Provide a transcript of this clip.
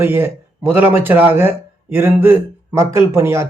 முதலமைச்சராக இருந்து மக்கள் பணியாற்றி.